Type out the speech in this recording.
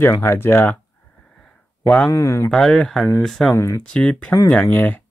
정하자 왕발한성 지평양에.